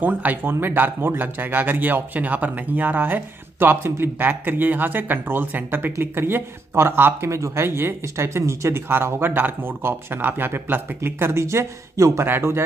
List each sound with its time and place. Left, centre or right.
0.0 s speech: right
7.2 s speech: right